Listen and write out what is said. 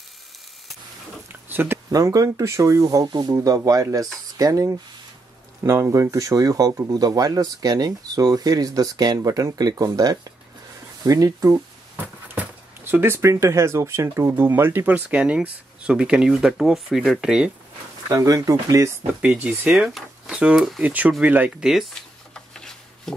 So now I'm going to show you how to do the wireless scanning. Now I'm going to show you how to do the wireless scanning. So here is the scan button, click on that. We need to, so this printer has option to do multiple scannings, so we can use the top feeder tray. So I'm going to place the pages here. So it should be like this.